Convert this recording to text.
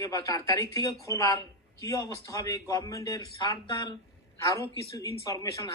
বা 4 তারিখ থেকে খোলার কি অবস্থা হবে, গভর্নমেন্টের ফার্দার আরো কিছু ইনফরমেশন।